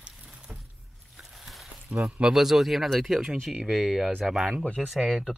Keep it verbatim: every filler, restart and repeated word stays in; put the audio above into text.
Vâng, và vừa rồi thì em đã giới thiệu cho anh chị về giá bán của chiếc xe.